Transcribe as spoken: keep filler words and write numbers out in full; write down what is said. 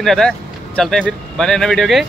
रहता है। चलते हैं फिर बने ना वीडियो के।